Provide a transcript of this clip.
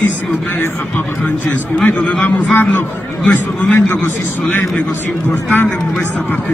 Bene a Papa Francesco. Noi dovevamo farlo in questo momento così solenne, così importante, con questa partecipazione.